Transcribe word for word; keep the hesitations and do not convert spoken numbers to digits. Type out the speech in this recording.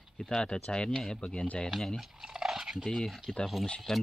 Kita ada cairnya ya, bagian cairnya ini nanti kita fungsikan.